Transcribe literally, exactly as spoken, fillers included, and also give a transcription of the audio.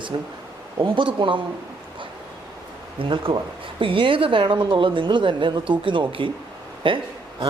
ഒമ്പത് ഗുണം നിങ്ങൾക്കുമാണ്. അപ്പോൾ ഏത് വേണമെന്നുള്ളത് നിങ്ങൾ തന്നെ ഒന്ന് തൂക്കി നോക്കി. ഏ.